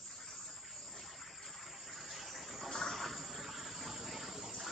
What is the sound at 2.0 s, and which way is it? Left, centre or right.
Water, centre.